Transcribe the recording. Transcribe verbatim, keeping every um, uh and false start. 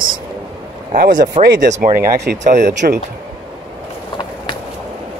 I was afraid this morning, actually, to tell you the truth.